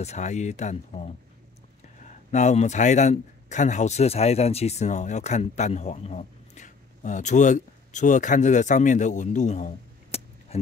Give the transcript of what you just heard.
茶叶蛋哦。那我们茶叶蛋看好吃的茶叶蛋，其实哦要看蛋黄哦。除了看这个上面的纹路哦，很。